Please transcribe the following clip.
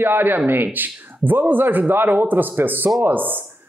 Diariamente. Vamos ajudar outras pessoas?